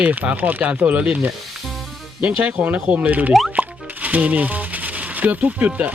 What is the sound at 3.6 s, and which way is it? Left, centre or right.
Music, right.